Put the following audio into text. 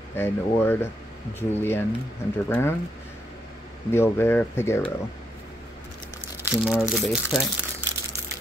Edward Julian Hunter Brown, Liover Peguero. Two more of the base packs.